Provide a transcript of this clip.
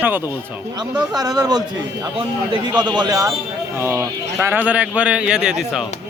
কত বলছো? আমরাও 4000 বলছি, এখন দেখি কত বলে আর। ও, 4000 একবারে ইয়ে দিয়ে দিছাও।